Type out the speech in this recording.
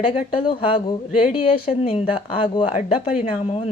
ತಡೆಗಟ್ಟಲು ಹಾಗೂ ರೇಡಿಯೇಷನ್ನಿಂದ ಆಗುವ ಅಡ್ಡ ಪರಿಣಾಮವನ್ನು.